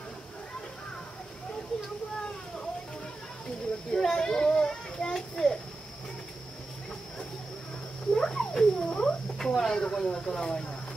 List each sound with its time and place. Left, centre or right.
3.9 s children playing: centre
8.1 s frog: centre
9.8 s speech: centre